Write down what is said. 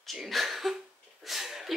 June.